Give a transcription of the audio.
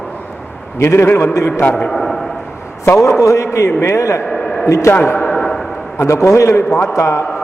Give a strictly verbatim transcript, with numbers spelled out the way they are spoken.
எதிரிகள் வந்து விட்டார்கள். சவுர் குகைக்கு மேலே நிற்காங்க. அந்த குகையில் போய் பார்த்தா.